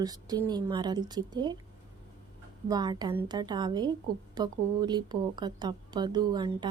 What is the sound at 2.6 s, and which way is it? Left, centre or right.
Speech, centre.